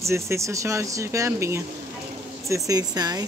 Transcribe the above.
16 eu chamava de goiabinha. R$ 16.